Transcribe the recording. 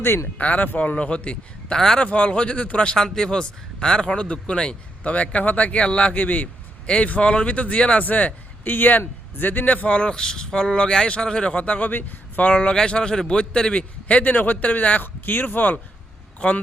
দিন আঁরে ফঅল ন হতি। তা আঁরে ফঅল হই যদি তোরা শান্তি ফস, আঁর হনো দুঃখ নাই। তবে এক্কান হতা খিয়াল রাখিবি, এই ফঅলর ভিতর যিয়ান আছে, ইয়ান যেদিনে ফঅলর লগে আই সরাসরি হতা হবি, ফঅলর লগে আই সরাসরি বইত ফারিবি, হেদিনে হইত ফারিবি যে আঁই কির ফঅল, হন।